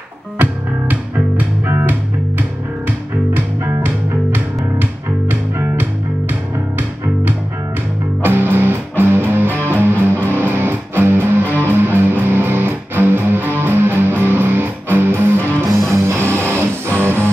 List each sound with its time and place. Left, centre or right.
0.4 s music: right
3.8 s music: right
8.2 s music: right
15.7 s music: centre
16.1 s music: right